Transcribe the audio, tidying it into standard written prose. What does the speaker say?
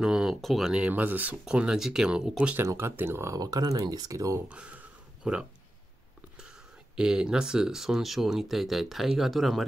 の子がね、まずこんな事件を起こしたのかっていうのはわからないんですけど、ほら、那須損傷に対大河ドラマ。